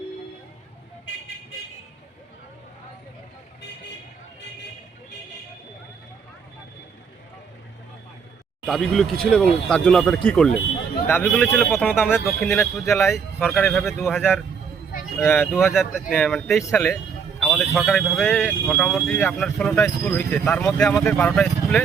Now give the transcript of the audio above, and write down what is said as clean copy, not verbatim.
দাবিগুলো কী ছিল এবং তার জন্য আপনারা কি করলেন? দাবিগুলো ছিল প্রথমত আমাদের দক্ষিণ দিনাজপুর জেলায় সরকারিভাবে 2023 সালে আমাদের সরকারিভাবে মোটামুটি আপনার 16টা স্কুল হয়েছে, তার মধ্যে আমাদের 12টা স্কুলে।